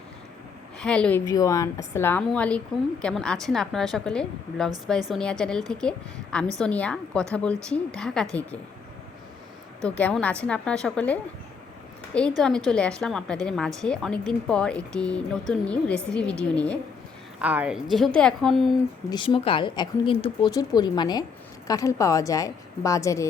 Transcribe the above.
Hello everyone, আসসালামু আলাইকুম। কেমন আছেন আপনারা সকলে? Blogs by Sonia channel থেকে আমি সোনিয়া কথা বলছি ঢাকা থেকে। তো কেমন আছেন আপনারা সকলে? এই তো আমি চলে আসলাম আপনাদের মাঝে অনেক দিন পর একটি নতুন new recipe video নিয়ে। আর যেহেতু এখন গ্রীষ্মকাল, এখন কিন্তু প্রচুর পরিমাণে কাঁঠাল পাওয়া যায় বাজারে।